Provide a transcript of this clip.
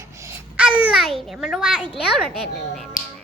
อะไรเนี่ยมันว่าอีกแล้วเหรอเนี่ย